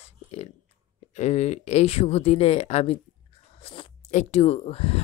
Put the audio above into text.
এই শুভ দিনে আমি একটু।